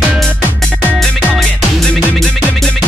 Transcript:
Let me come again. Let me.